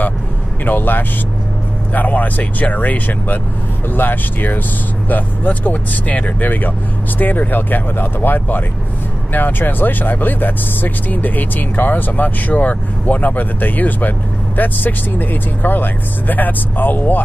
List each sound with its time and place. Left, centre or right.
0.7 s speech: left